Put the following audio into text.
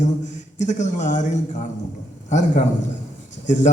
ഇതൊക്കെ നിങ്ങൾ ആരെങ്കിലും കാണുന്നുണ്ടോ? ആരും കാണുന്നില്ല. എല്ലാ